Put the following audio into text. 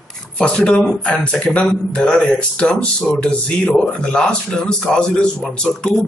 First term and second term there are x terms, so it is 0, and the last term is cos 0 is 1. So 2